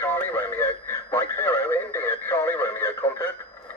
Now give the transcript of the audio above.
Charlie Romeo. Mike 0, India, Charlie Romeo, contact.